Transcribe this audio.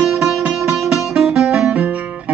(no speech)